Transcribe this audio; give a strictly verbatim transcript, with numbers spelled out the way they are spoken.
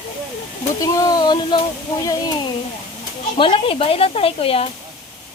Buti nga, ano lang kuya eh. Malaki ba? Ilang tayo kuya?